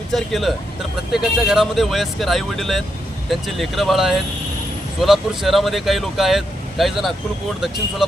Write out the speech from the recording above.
विचार केलं तर प्रत्येकाच्या घरामध्ये वयस्कर आई वडील आहेत, त्यांचे लेकरं बाळं आहेत. सोलापूर शहरामध्ये काही लोक आहेत, काही जण अक्कलकोट, दक्षिण सोलापूर.